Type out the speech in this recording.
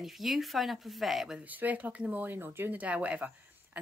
And if you phone up a vet, whether it's 3 o'clock in the morning or during the day or whatever, and